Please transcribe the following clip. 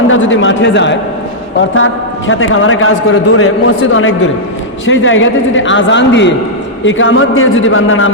যদি মাঠে যায়, অর্থাৎ খেতে খামারে কাজ করে দূরে, মসজিদ অনেক দূরে, সেই জায়গাতে যদি আজান দিয়ে ইকামত দিয়ে যদি বান্দা নামাজ।